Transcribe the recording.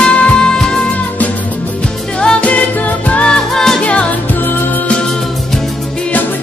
Demi kebahagiaanku yang.